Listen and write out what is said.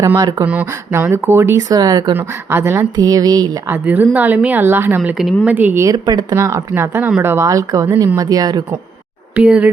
இருக்கணும், நான் வந்து கோடீஸ்வராக இருக்கணும், அதெல்லாம் தேவையே இல்லை. அது இருந்தாலுமே அல்லாஹ் நம்மளுக்கு நிம்மதியை ஏற்படுத்தினா அப்படின்னா தான் நம்மளோட வாழ்க்கை வந்து நிம்மதியாக இருக்கும். பிறரிடம்.